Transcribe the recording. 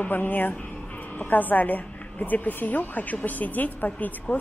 Бы мне показали, где кофеек. Хочу посидеть, попить кофе.